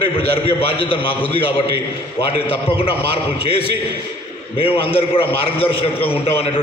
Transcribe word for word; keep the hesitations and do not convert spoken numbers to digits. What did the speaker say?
ఇప్పుడు జరిపే బాధ్యత మాకుంది కాబట్టి వాటిని తప్పకుండా మార్పు చేసి మేము అందరు కూడా మార్గదర్శకంగా ఉంటాం అనేటువంటి.